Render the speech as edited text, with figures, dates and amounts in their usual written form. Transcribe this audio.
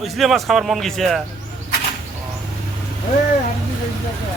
ইসলে মাছ খাবার মন গেছে।